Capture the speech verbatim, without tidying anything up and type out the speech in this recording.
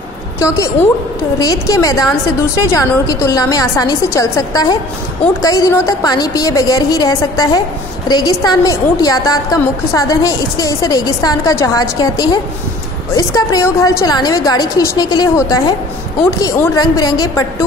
क्योंकि ऊंट रेत के मैदान से दूसरे जानवरों की तुलना में आसानी से चल सकता है। ऊंट कई दिनों तक पानी पिए बगैर ही रह सकता है। रेगिस्तान में ऊंट यातायात का मुख्य साधन है, इसलिए इसे रेगिस्तान का जहाज कहते हैं। इसका प्रयोग हल चलाने में गाड़ी खींचने के लिए होता है। ऊंट की ऊन रंग बिरंगे पट्टू।